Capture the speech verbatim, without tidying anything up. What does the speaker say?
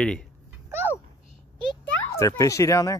Go! Eat that Is there fishy down there?